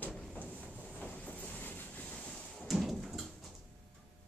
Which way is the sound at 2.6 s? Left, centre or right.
Centre.